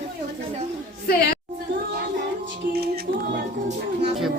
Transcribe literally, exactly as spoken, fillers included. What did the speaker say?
Все.